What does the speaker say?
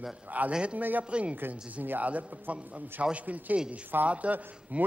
Alle hätten wir ja bringen können. Sie sind ja alle vom Schauspiel tätig. Vater, Mutter.